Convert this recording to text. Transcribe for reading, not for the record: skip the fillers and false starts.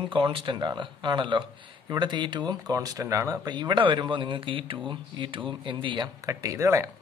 Constant ആണല്ലോ. ഇവിടുത്തെ ഈ 2ഉം കോൺസ്റ്റന്റ് ആണ്. അപ്പോൾ ഇവിടെ വരുമ്പോൾ നിങ്ങൾക്ക് ഈ 2ഉം ഈ 2ഉം എന്ത് ചെയ്യാം? കട്ട് ചെയ്ത് കളയാം.